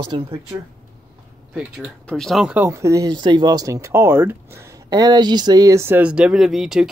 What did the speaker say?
Austin picture. Stone Cold Steve Austin card. And as you see, it says WWE 2K.